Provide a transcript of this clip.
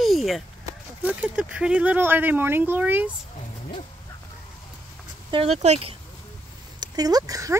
Look at the pretty little, are they morning glories? Yeah. They look kind